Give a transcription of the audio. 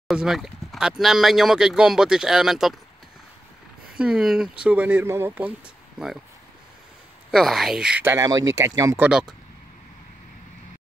Az meg, hát nem megnyomok egy gombot, és elment a szuvenír mama pont. Na jó. Ó, Istenem, hogy miket nyomkodok.